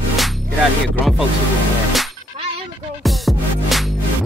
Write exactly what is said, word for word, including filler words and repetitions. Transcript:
Get out of here. Grown folks are doing work. I am a grown folk.